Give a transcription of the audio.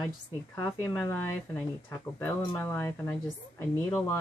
I just need coffee in my life, and I need Taco Bell in my life, and I need a lot.